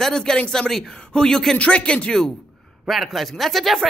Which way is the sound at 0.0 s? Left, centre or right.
Centre.